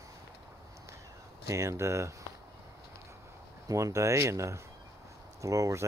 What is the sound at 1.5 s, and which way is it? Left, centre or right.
Speech, right.